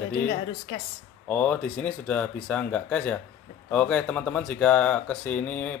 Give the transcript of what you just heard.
Jadi nggak harus cash. Oh, di sini sudah bisa nggak cash ya? Betul. Oke, teman-teman, jika kesini.